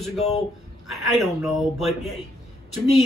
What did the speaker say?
Ago. I don't know, but to me,